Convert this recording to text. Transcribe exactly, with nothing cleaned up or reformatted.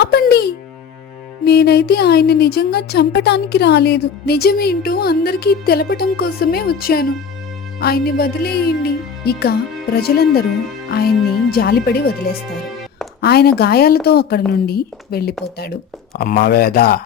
ఆపండి! నేనైతే ఆయన్ని నిజంగా చంపటానికి రాలేదు. నిజమేంటో అందరికీ తెలపటం కోసమే వచ్చాను. ఆయన్ని వదిలేయండి. ఇక ప్రజలందరూ ఆయన్ని జాలిపడి వదిలేస్తారు. ఆయన గాయాలతో అక్కడి నుండి వెళ్ళిపోతాడు. అమ్మా వేద.